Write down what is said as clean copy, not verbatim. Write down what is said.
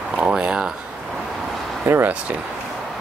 Oh yeah. Interesting.